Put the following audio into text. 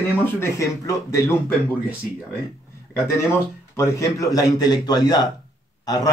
Tenemos un ejemplo de lumpenburguesía, ¿ve? Acá tenemos, por ejemplo, la intelectualidad.